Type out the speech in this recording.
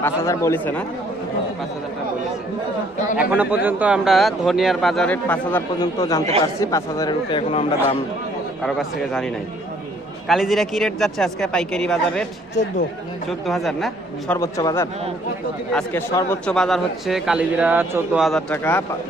5,000 বলেছে না? 5,000 টাকা বলেছে। এখনো পর্যন্ত আমরা ধনিয়ার বাজারে 5,000 পর্যন্ত জানতে পারছি। 5,000-এর উপরে এখনো আমরা দাম কারো কাছ থেকে জানি নাই। কালিজিরা কি রেট যাচ্ছে আজকে পাইকারি বাজার রেট? 14,000 না সর্বোচ্চ বাজার? আজকে সর্বোচ্চ বাজার হচ্ছে কালিজিরা 14,000 টাকা।